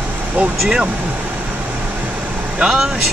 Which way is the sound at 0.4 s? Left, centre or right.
Right.